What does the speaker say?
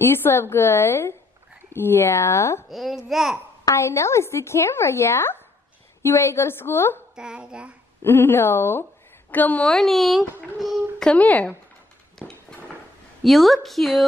You slept good? Yeah. Is that? I know, it's the camera, yeah? You ready to go to school? No. Good morning. Come here. You look cute.